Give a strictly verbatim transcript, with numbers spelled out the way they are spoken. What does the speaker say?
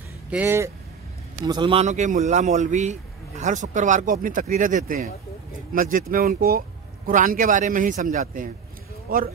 कि मुसलमानों के मुल्ला मौलवी हर शुक्रवार को अपनी तकरीरें देते हैं मस्जिद में, उनको कुरान के बारे में ही समझाते हैं और।